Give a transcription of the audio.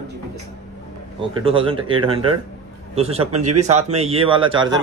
GB के साथ। Okay, 2800, 256 GB, साथ में ये वाला चार्जर।